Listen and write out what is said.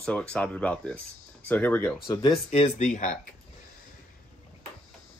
So excited about this. So here we go. So this is the hack.